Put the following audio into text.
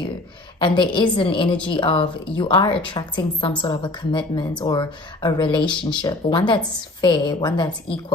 And there is an energy of you are attracting some sort of a commitment or a relationship, one that's fair, one that's equal.